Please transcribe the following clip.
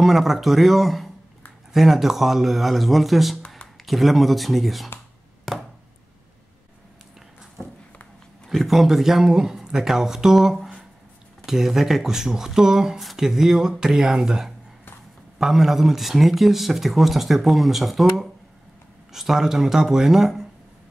Ένα πρακτορείο, δεν αντέχω άλλες βόλτες και βλέπουμε εδώ τις νίκες. Λοιπόν, παιδιά μου, 18 και 10 28 και 2 30. Πάμε να δούμε τις νίκες. Ευτυχώς ήταν στο επόμενο σε αυτό. Στο άλλο ήταν μετά από ένα.